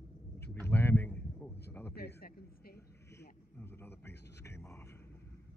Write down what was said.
Which will be landing. Oh, there's another piece. Second stage? Yeah. There's another piece just came off.